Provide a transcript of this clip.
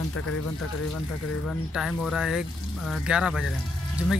तकरीबन तकरीबन तकरीबन टाइम हो रहा है 11 बज रहे हैं। जुम्मे।